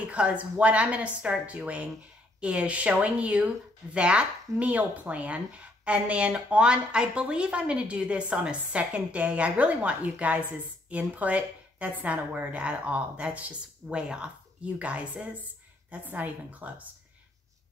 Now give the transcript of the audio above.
Because what I'm going to start doing is showing you that meal plan. And then on, I believe I'm going to do this on a second day. I really want you guys' input. That's not a word at all. That's just way off. You guys's. That's not even close.